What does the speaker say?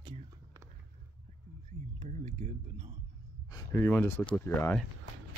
Can't. I can see fairly good, but not. Here, you want to just look with your eye?